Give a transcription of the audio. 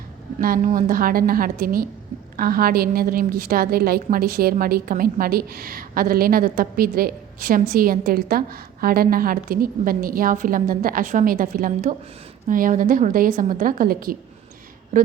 ನಾನು ಒಂದು ಹಾಡನ್ನು ಹಾಡ್ತೀನಿ. ಆ ಹಾಡು ಏನಾದರೂ ನಿಮ್ಗೆ ಇಷ್ಟ ಆದರೆ ಲೈಕ್ ಮಾಡಿ, ಶೇರ್ ಮಾಡಿ, ಕಮೆಂಟ್ ಮಾಡಿ. ಅದರಲ್ಲಿ ಏನಾದರೂ ತಪ್ಪಿದರೆ ಕ್ಷಮಿಸಿ ಅಂತೇಳ್ತಾ ಹಾಡನ್ನು ಹಾಡ್ತೀನಿ, ಬನ್ನಿ. ಯಾವ ಫಿಲಮ್ದಂದರೆ ಅಶ್ವಮೇಧ ಫಿಲಮ್ದು, ಯಾವುದಂದರೆ ಹೃದಯ ಸಮುದ್ರ ಕಲಕಿ.